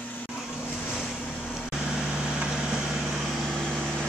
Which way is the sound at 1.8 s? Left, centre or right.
Centre.